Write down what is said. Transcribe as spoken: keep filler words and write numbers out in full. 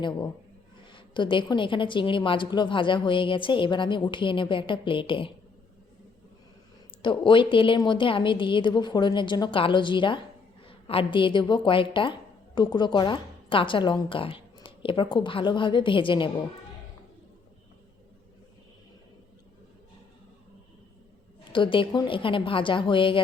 নেব। তো দেখুন, এখানে চিংড়ি মাছগুলো ভাজা হয়ে গেছে। এবার আমি উঠিয়ে নেব একটা প্লেটে। তো ওই তেলের মধ্যে আমি দিয়ে দেবো ফোড়নের জন্য কালো জিরা, আর দিয়ে দেবো কয়েকটা টুকরো করা কাঁচা লঙ্কা। এবার খুব ভালোভাবে ভেজে নেব। তো দেখুন, এখানে ভাজা হয়ে গেছে।